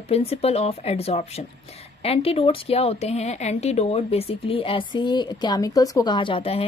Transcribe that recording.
Principle of adsorption. Antidotes क्या होते हैं? एंटीडोट बेसिकली ऐसे केमिकल्स को कहा जाता है।